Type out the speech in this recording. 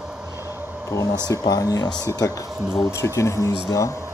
Po nasypání asi tak 2/3 hnízda.